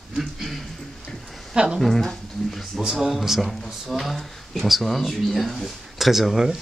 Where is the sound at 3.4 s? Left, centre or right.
Centre.